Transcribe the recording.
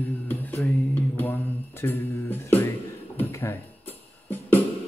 3, 1, 2, 3. Okay.